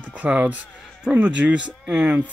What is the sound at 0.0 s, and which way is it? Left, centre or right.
Speech, centre.